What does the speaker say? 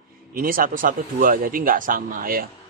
Ini 112, jadi nggak sama ya.